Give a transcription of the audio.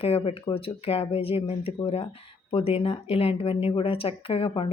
పెట్టుకోవచ్చు. క్యాబేజీ, మెంతికూర, పుదీనా ఇలాంటివన్నీ కూడా చక్కగా పండు.